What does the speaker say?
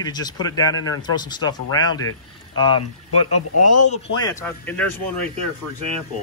To just put it down in there and throw some stuff around it. But of all the plants, and there's one right there, for example.